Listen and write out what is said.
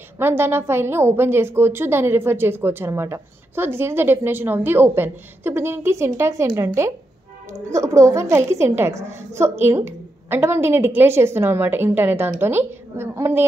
మనం దాన్ని ఆ ఫైల్ని ఓపెన్ చేసుకోవచ్చు, దాన్ని రిఫర్ చేసుకోవచ్చు అనమాట. So this is the definition of the open. So ఇప్పుడు దీనికి సింటాక్స్ ఏంటంటే, సో ఇప్పుడు ఓపెన్ ఫైల్కి సింటాక్స్, సో ఇంట్ అంటే మనం దీన్ని డిక్లేర్ చేస్తున్నాం అనమాట. ఇంట్ అనే దాంతో మనం.